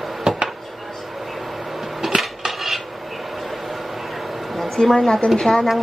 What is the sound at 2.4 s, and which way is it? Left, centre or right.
Cutlery, centre.